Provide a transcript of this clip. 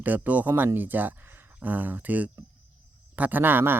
เติบโตของมันนี่จะ ถูก พัฒนามา